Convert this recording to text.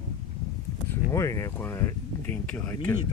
すごいね、これ電球入ってる。